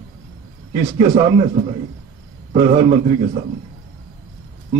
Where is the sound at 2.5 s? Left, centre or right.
Right.